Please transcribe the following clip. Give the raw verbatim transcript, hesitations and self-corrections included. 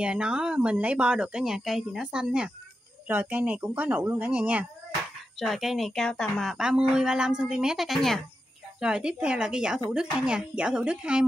Nó mình lấy bo được cả nhà, cây thì nó xanh ha. Rồi cây này cũng có nụ luôn cả nhà nha. Rồi cây này cao tầm ba mươi ba mươi lăm xăng ti mét đó cả nhà. Rồi tiếp theo là cái giảo Thủ Đức cả nhà, giảo Thủ Đức hai.